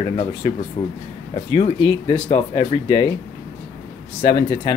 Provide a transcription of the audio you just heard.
Another superfood. If you eat this stuff every day, 7 to 10